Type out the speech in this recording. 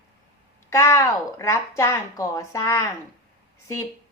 9. รับจ้างก่อสร้าง 10.